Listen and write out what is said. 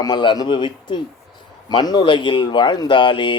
அனுபவித்து மண்ணுலகில் வாழ்ந்தாலே.